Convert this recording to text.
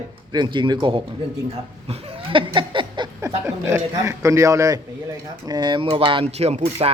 เรื่องจริงหรือโกหก เรื่องจริงครับ ซัดคนเดียวเลยครับ คนเดียวเลย ตีเลยครับ เมื่อวานเชื่อมพุทรา